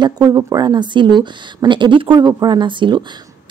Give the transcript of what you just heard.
কৰিব পৰা নাছিলোঁ, মানে এডিট কৰিব পৰা নাছিলোঁ।